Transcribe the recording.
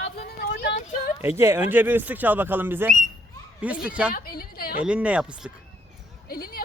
Ablanın oradan tut. Ege, önce bir ıslık çal bakalım bize. Bir ıslık çal. Yap, elini de yap. Elinle yap ıslık. Elini yap.